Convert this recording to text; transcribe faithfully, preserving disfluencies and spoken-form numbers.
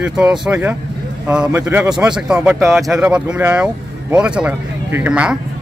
थोड़ा सा क्या आ, मैं दुनिया को समझ सकता हूँ, बट आज हैदराबाद घूमने आया हूँ, बहुत अच्छा लगा क्योंकि मैं।